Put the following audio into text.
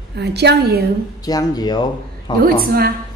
啊，酱油。酱油。你会吃吗？